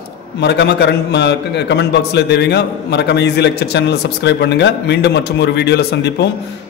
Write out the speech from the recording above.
மறக்காம கமெண்ட் பாக்ஸில் தெரிவிங்க. மறக்காம ஈஸி லெக்சர் சேனலை சப்ஸ்கிரைப் பண்ணுங்க. மீண்டும் மற்றும் ஒரு வீடியோவில் சந்திப்போம்.